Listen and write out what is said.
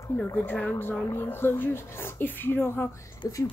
You know, the drowned zombie enclosures. If you know how, if you